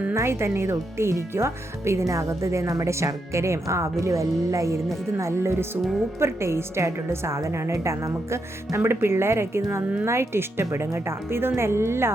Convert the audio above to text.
നന്നായി തന്നെ ഇത് ഒട്ടിയിരിക്കുക. അപ്പോൾ ഇതിനകത്ത് ഇതേ നമ്മുടെ ശർക്കരയും ആ അവിലും എല്ലാം ഇരുന്ന് ഇത് നല്ലൊരു സൂപ്പർ ടേസ്റ്റായിട്ടുള്ള സാധനമാണ് കേട്ടോ. നമുക്ക് നമ്മുടെ പിള്ളേരൊക്കെ ഇത് നന്നായിട്ട് ഇഷ്ടപ്പെടും കേട്ടോ. അപ്പോൾ ഇതൊന്ന്.